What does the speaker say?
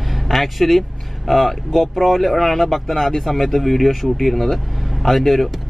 Actually ഗോപ്രോയിലാണ് ഭക്തൻ ആദ്യ സമയത്ത് വീഡിയോ ഷൂട്ട് ചെയ്യുന്നത്. അതിന്റെ ഒരു